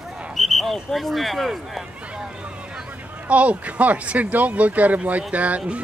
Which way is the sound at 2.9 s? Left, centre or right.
Right.